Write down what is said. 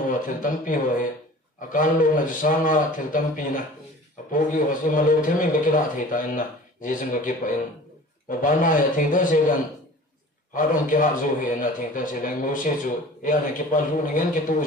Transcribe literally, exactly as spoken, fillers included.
Thil tampi ho he akan lo na sanga thil tampi na apogi ho si malo themin ka kila thei ta in na jisung ka ki pa in ma bana ya thing den se gan hadong ki ha zu he na thing den se lang mo si chu ya na ki pa lu ngen ki tu.